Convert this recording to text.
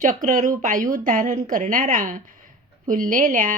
चक्ररूप आयुध धारण करणारा, फुललेल्या.